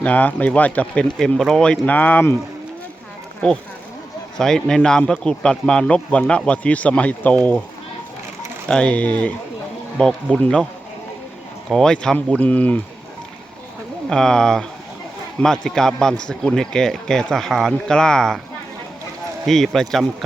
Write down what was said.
นะไม่ว่าจะเป็นเอ็มร้อยน้ำ โอ้ ใส่ในนามพระครูปลัดมานพวรรณวทีสมัยโต ได้ บอกบุญเนาะ ขอให้ทำบุญ มาติกาบางสกุลให้แก่ทหารกล้า ที่ประจำ